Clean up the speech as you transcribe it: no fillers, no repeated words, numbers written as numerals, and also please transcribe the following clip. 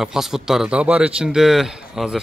Фастфудтары да бар ичинде. Азыр.